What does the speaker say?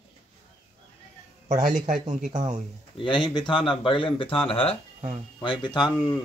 पढ़ाई लिखाई उनकी कहाँ हुई है? यहीं बिथान है, बगल में बिथान है। हाँ। वहीं बिथान।